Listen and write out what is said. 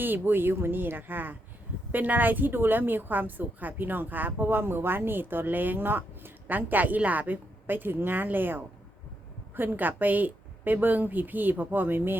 บุยอยู่มื้อนี้ล่ะค่ะ เป็นอะไรที่ดูแล้วมีความสุขค่ะพี่น้องคะเพราะว่ามื้อวานนี้ตอนแลงเนาะหลังจากอีหลาไปถึงงานแล้ว เพิ่นกลับไปเบิงพี่ๆพ่อๆแม่ๆ